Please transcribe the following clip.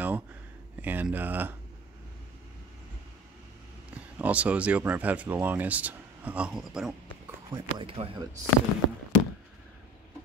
And also is the opener I've had for the longest. Hold up, I don't quite like how I have it sitting.